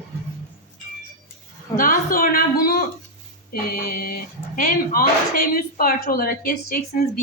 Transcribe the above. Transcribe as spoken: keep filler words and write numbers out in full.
Daha sonra bunu e, hem alt hem üst parça olarak keseceksiniz.